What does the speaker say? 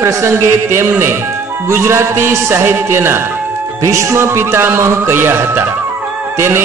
પ્રસંગે તેમને ગુજરાતી સાહિત્યના ભીષ્મ પિતામહ કહ્યા હતા. તેને